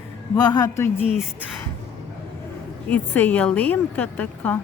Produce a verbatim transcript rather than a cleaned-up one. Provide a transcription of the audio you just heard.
Багато дійств. І це ялинка така.